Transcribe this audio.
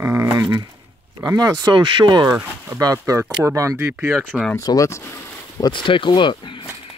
But I'm not so sure about the Corbon DPX round, so let's take a look.